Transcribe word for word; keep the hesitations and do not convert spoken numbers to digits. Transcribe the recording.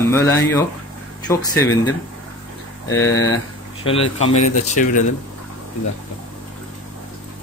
Ölen yok. Çok sevindim. Ee, şöyle kamerayı da çevirelim. Bir dakika.